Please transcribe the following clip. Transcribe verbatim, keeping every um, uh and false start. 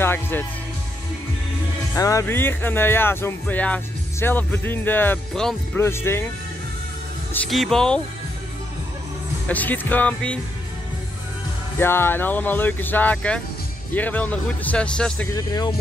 Zaak is dit. En dan hebben we hier een, uh, ja, zo'n ja, zelfbediende brandblusding. Een skibal. Een schietkraampje. Ja, en allemaal leuke zaken. Hier hebben we dan de route zesenzestig is ook een heel mooi.